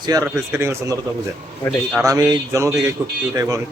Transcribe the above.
চেহারা face cutting এর সুন্দরতা বোঝায়। ওইটাই। আর আমি জন্ম থেকে খুব কিউট এবং।